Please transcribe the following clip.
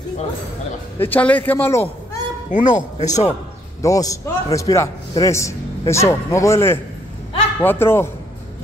Échale, quémalo. 1, eso. 2, respira. 3, eso, no duele. 4.